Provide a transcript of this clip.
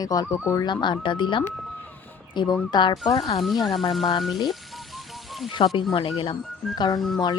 গল্প করলাম, আড্ডা দিলাম এবং তারপর আমি আর আমার মা মিলে শপিং মলে গেলাম, কারণ মলে।